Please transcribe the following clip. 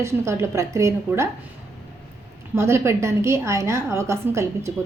Ration కార్డుల ప్రక్రియను కూడా మొదలు పెట్టడానికి ఆయన అవకాశం కల్పించబోతున్నారు.